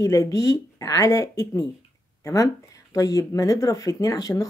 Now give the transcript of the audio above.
إلى D على 2. تمام؟ طيب ما نضرب في 2 عشان.